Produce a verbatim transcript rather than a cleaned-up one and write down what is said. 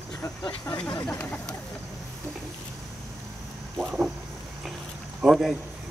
Okay. Wow. Okay.